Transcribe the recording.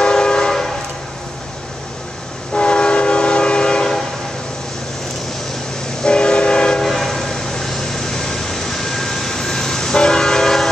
(no speech)